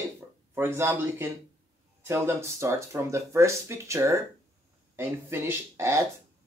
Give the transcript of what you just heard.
For example, you can tell them to start from the first picture and finish at